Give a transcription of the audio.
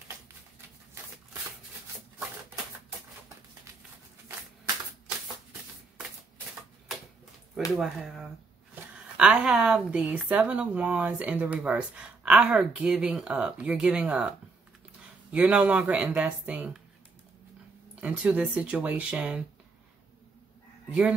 What do I have? I have the Seven of Wands in the reverse. I heard giving up. You're giving up. You're no longer investing into this situation. You're